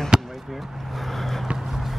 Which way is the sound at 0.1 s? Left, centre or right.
Centre.